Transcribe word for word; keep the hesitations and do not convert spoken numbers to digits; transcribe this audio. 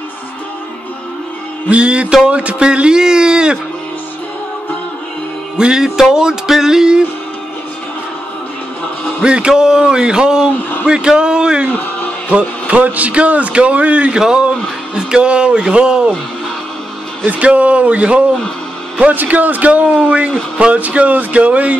We don't believe. We don't believe. We're going home. We're going. Portugal's going home. It's going home. It's going home. Portugal's going. Portugal's going.